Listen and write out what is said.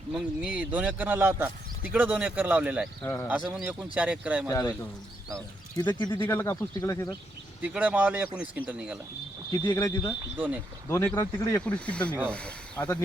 मग मी 2 एकर न लावता तिकडं 2 एकर लावलेला आहे. हा, हा. असं म्हणून एकूण 4 एकर आहे माझं. 4 एकर. हो. तिथं किती निघाला कापूस तिकडे शेतात? तिकडे मावले 19 क्विंटल निघाला. किती एकर आहे तिथं? 2 एकर. 2 एकर तिकडे 19 क्विंटल निघाला. हो. आता.